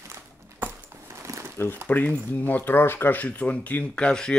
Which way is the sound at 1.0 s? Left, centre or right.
Right.